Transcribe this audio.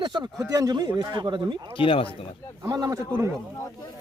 সব খতিয়ান জমি, রেজিস্ট্রি করা জমি। কি নাম আছে তোমার? আমার নাম হচ্ছে তরুণ বর্মন।